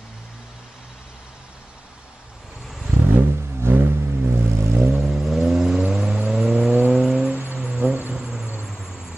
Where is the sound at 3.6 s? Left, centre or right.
Right.